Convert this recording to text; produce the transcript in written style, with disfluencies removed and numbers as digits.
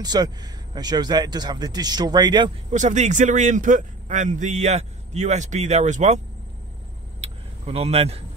So that shows that it does have the digital radio. You also have the auxiliary input and the USB there as well. Going on then.